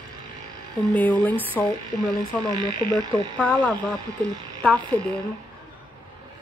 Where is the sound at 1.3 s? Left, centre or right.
Centre.